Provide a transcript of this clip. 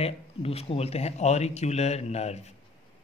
उसको बोलते हैं ऑरिक्यूलर नर्व।